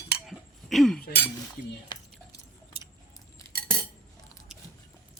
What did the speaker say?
ใส่น้ำจิ้มเนี่ย